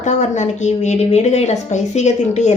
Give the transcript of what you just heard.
వాతావరణానికి వేడి వేడిగా ఇలా స్పైసీగా తింటే.